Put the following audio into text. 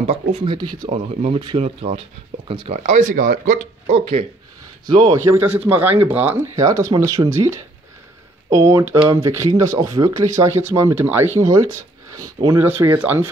Backofen hätte ich jetzt auch noch, immer mit 400 Grad. Auch ganz geil. Aber ist egal. Gut, okay. So, hier habe ich das jetzt mal reingebraten, ja, dass man das schön sieht. Und wir kriegen das auch wirklich, sage ich jetzt mal, mit dem Eichenholz, ohne dass wir jetzt anfangen.